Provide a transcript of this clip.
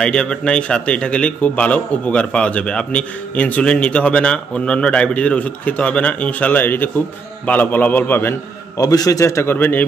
Side effect নাই, সাথে এটা খেলেই খুব ভালো উপকার পাওয়া যাবে। আপনি ইনসুলিন নিতে হবে না, অন্যান্য ডায়াবেটিসের ওষুধ খেতে হবে না, ইনশাল্লাহ এটিতে খুব ভালো ফলাফল পাবেন। অবশ্যই চেষ্টা করবেন এই।